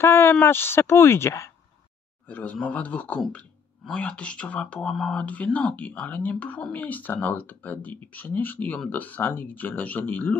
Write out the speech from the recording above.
Czekałem, aż se pójdzie. Rozmowa dwóch kumpli. Moja teściowa połamała dwie nogi, ale nie było miejsca na ortopedii i przenieśli ją do sali, gdzie leżeli.